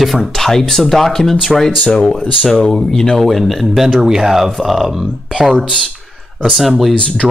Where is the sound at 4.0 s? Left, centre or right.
Centre.